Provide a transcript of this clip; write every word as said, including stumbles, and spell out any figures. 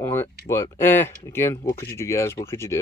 On it. But, eh, again, what could you do, guys? What could you do?